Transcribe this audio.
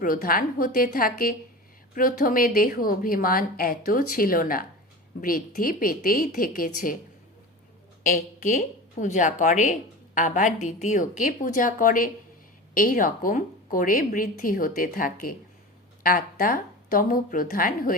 প্রধান হতে থাকে। প্রথমে দেহ অভিমান এত ছিল না, বৃদ্ধি পেতেই থেকেছে। এককে পূজা করে, আবার দ্বিতীয়কে পূজা করে, এই রকম করে বৃদ্ধি হতে থাকে। আত্মা তমপ্রধান হয়ে।